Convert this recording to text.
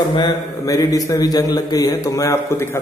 और मेरी डिश में भी जंग लग गई है, तो मैं आपको दिखाता।